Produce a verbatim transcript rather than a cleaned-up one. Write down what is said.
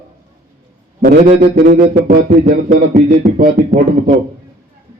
మరి ఏదైతే Telugu Desam party, Janasena, BJP party కూటమితో.